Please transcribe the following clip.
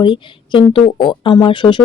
কিন্তু আমার শ্বশুর।